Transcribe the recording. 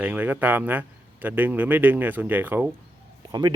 แต่อย่างไรก็ตามนะ จะดึงหรือไม่ดึงเนี่ยส่วนใหญ่เขาไม่